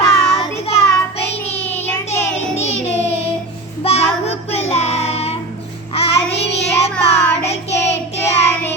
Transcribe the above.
பாதுகாப்பை நீயும் தெரிந்திடு. வகுப்புல அறிவியல் பாடல் கேட்டு.